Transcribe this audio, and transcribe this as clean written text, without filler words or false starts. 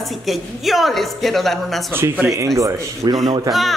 Así que yo les quiero dar una sorpresa. Chiqui, English. We don't know what that means.